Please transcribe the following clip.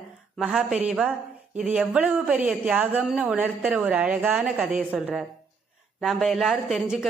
மகா பெரியவா இது எவ்வளவு பெரிய தியாகம்னு உணர்த்துற ஒரு அழகான கதையை சொல்றார். நாம் எல்லாரும் தெரிஞ்சுக்க.